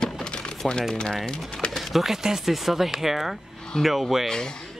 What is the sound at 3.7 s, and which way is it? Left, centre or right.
Speech, left.